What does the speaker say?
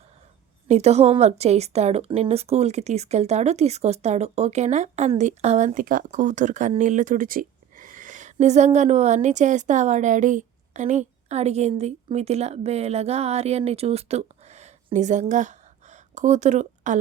నీతో హోంవర్క్ చేయిస్తాడు, నిన్ను స్కూల్కి తీసుకెళ్తాడు, తీసుకొస్తాడు, ఓకేనా అంది అవంతిక కూతురు కన్నీళ్లు తుడిచి. నిజంగా నువ్వు అన్నీ చేస్తావా డాడీ అని అడిగింది మిథిల బేలగా ఆర్యన్ని చూస్తూ. నిజంగా కూతురు.